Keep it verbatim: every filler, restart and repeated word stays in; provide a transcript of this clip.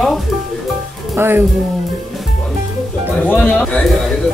아이고. 뭐하냐?